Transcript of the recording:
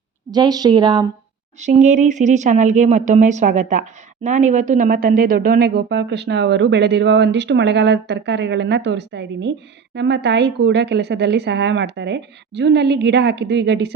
ಜೈ ಶ್ರೀರಾಮ್. ಶೃಂಗೇರಿ ಸಿರಿ ಚಾನಲ್ಗೆ ಮತ್ತೊಮ್ಮೆ ಸ್ವಾಗತ. ನಾನಿವತ್ತು ನಮ್ಮ ತಂದೆ ದೊಡ್ಡೋನೆ ಗೋಪಾಲಕೃಷ್ಣ ಅವರು ಬೆಳೆದಿರುವ ಒಂದಿಷ್ಟು ಮಳೆಗಾಲದ ತರಕಾರಿಗಳನ್ನು ತೋರಿಸ್ತಾ ಇದ್ದೀನಿ. ನಮ್ಮ ತಾಯಿ ಕೂಡ ಕೆಲಸದಲ್ಲಿ ಸಹಾಯ ಮಾಡ್ತಾರೆ. ಜೂನಲ್ಲಿ ಗಿಡ ಹಾಕಿದ್ದು ಈಗ.